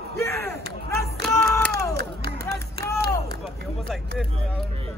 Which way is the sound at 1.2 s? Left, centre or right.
Centre.